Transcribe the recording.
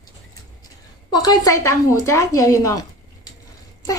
บ่เคยใส่ต่างหูจักเทื่อพี่น้อง แต่